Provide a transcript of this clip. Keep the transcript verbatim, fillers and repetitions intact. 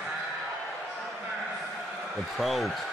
The probe.